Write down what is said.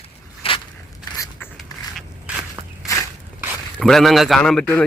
ഇവിടെ നിങ്ങൾ കാണാൻ പറ്റുമെന്ന്.